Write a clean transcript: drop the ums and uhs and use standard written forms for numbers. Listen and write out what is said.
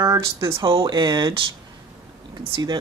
Merge this whole edge. You can see that.